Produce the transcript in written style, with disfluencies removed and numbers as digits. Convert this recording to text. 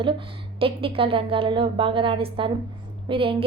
Technical రంగాలలో బాగా రాణిస్తారు. వీరు.